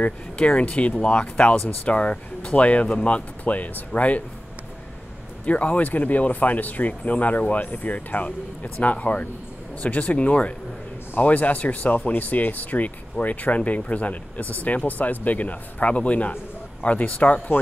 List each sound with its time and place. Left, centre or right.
0.0 s speech: left
5.4 s speech: left